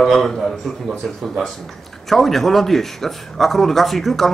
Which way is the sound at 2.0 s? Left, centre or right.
Centre.